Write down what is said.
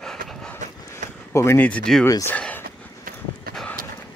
What we need to do is